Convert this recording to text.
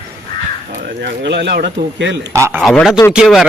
ഞങ്ങളെല്ലാം അവിടെ തൂക്കിയല്ലേ? അവിടെ തൂക്കിയ വേറെ.